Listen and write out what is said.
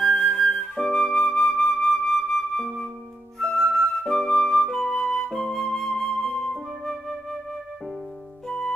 (no speech)